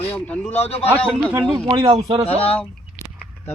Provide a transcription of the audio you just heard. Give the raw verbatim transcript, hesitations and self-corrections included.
આમ ઠંડુ લાવજો. હા, ઠંડુ ઠંડુ પાણી લાવું, સરસ હો.